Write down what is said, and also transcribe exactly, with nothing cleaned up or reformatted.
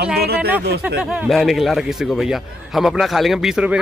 हम दोनों तेरे दोस्त हैं। मैं नहीं खिला रहा किसी को भैया, हम अपना खा लेंगे बीस रुपए।